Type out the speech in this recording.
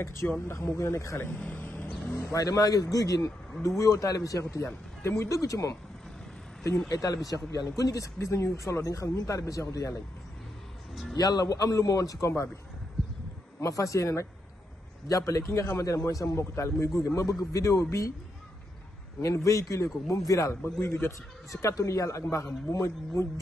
Nekk ci yoon ndax moo gën a nekk xale, waaye damaa gis guy gi du wuyoo taalibe Cheikhu Tidiane te muy dëgg ci moom. Te ñun ay taalibe Cheikhu Tidiane lañ, ku ñu gis gis nañu solo, dañu xam ñun taalibe Cheikhu Tidiane lañ. Yàlla bu am lu ma woon ci combat bi, ma fas yéene nag jàppale ki nga xamante ne mooy sama mbokk taalibe, muy guy gi. Ma bëgg vidéo bii ngeen véhiculer ko ba mu viral, ba guy gi jot si kàttanu Yàlla ak mbaaxam bu ma bu.